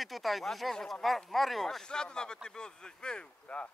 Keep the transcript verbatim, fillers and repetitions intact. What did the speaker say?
Tutaj, Mar Mariusz. Śladu nawet nie było, że żeś był. Tak.